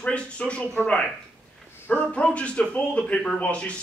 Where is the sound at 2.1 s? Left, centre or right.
Centre.